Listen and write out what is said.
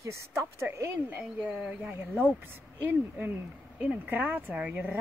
Je stapt erin en je loopt in een krater. Je